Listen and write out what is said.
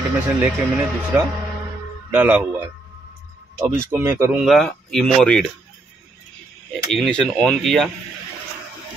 में से लेके मैंने दूसरा डाला हुआ है। अब इसको मैं करूँगा इमो read. Ignition on किया।